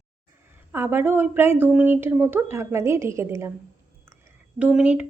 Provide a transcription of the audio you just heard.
আবারও ওই প্রায় 2 মিনিটের মতো ঢাকনা দিয়ে ঢেকে দিলাম। 2 মিনিট।